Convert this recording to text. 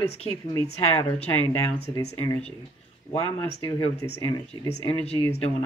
Is keeping me tied or chained down to this energy? Why am I still here with this energy? This energy is doing